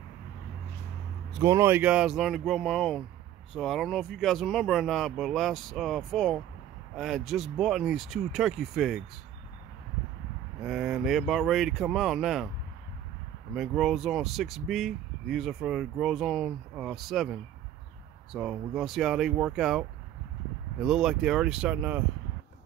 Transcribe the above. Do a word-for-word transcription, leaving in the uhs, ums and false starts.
What's going on, you guys? Learn to grow my own. So I don't know if you guys remember or not, but last uh, fall I had just bought these two turkey figs, and they're about ready to come out now. I'm in Grow Zone six B. These are for Grow Zone uh, seven. So we're gonna see how they work out. They look like they're already starting to